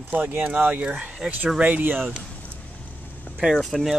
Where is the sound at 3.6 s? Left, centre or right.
Centre.